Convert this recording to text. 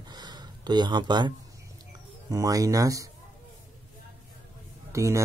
तो यहाँ पर -3।